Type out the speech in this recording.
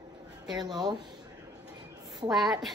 They're little flat.